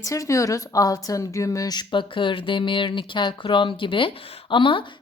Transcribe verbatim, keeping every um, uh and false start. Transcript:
Diyoruz. Altın, gümüş, bakır, demir, nikel, krom gibi. Ama